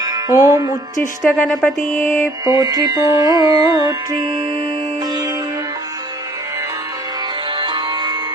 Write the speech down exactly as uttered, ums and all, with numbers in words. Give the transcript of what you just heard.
ஓம் உச்சிஷ்ட கணபதியே போற்றி போற்றி.